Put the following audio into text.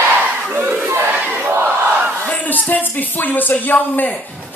Man who stands before you is a young man.